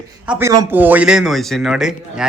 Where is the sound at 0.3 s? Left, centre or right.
Centre.